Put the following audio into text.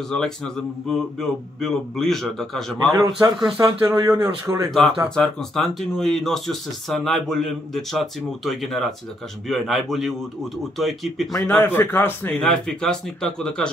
Za Aleksinac da mu bilo bliže, da kažem malo. Igrao u Car Konstantinu juniorsku ligu. Tako, Car Konstantinu, i nosio se sa najboljim dečacima u toj generaciji, da kažem. Bio je najbolji u toj ekipi. Ma i najefikasniji. I najefikasniji, tako da kažem.